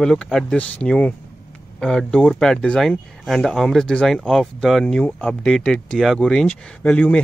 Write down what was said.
A look at this new door pad design and the armrest design of the new updated Tiago range. Well, you may